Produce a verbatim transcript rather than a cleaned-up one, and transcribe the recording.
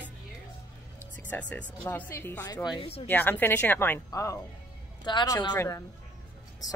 Successes, love, peace, joy. Yeah, I'm finishing up mine. Oh. I don't Children. Know them.